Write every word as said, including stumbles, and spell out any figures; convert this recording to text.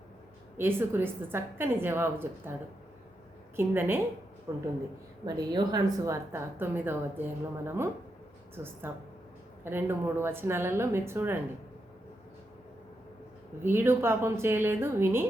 యేసుక్రీస్తు చక్కని జవాబు చెప్తాడు, కిందనే ఉంటుంది. మరి యోహాను సువార్త తొమ్మిదవ అధ్యాయంలో మనము చూస్తాం. రెండు మూడు వచనాలలో మీరు చూడండి. వీడు పాపం చేయలేదు, విని.